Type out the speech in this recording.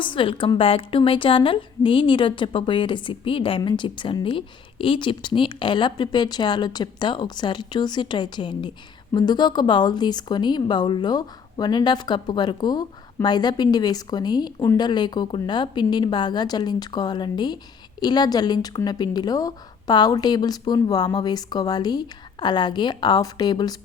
Welcome back to my channel. నేను ఈరోజు చెప్పబోయే recipe diamond chips అండి. ఈ చిప్స్ని ఎలా ప్రిపేర్ చేయాలో చెప్తా, ఒకసారి చూసి ట్రై చేయండి. ముందుగా ఒక బౌల్ తీసుకొని బౌల్లో 1.5 కప్పు వరకు మైదా పిండి వేసుకొని ఉండలు లేకోకుండా పిండిని బాగా జల్లించుకోవాలండి. ఇలా జల్లించుకున్న పిండిలో పావు టేబుల్ స్పూన్ వామ వేసుకోవాలి. అలాగే హాఫ్ టేబుల్